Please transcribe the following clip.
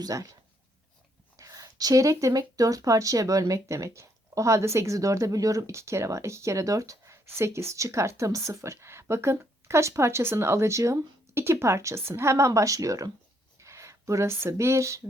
Güzel. Çeyrek demek 4 parçaya bölmek demek. O halde 8'i 4'e bölüyorum. 2 kere var. 2 kere 4 8. Çıkarttım 0. Bakın kaç parçasını alacağım? 2 parçasını. Hemen başlıyorum. Burası 1.